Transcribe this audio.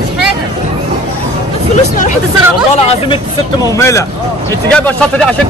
حاجة. فلوسنا راحت. والله العظيم انت ست مهملة، انت جايبه الشنطة دي عشان.